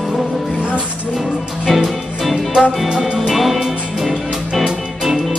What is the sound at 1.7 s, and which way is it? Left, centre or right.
Music, centre.